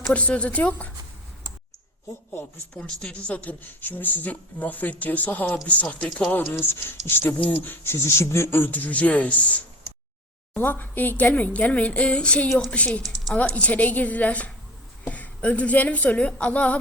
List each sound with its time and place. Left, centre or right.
0.1 s speech: centre
2.7 s speech: centre